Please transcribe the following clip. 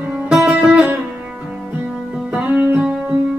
(no speech)